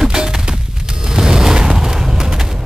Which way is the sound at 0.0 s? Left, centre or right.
Centre.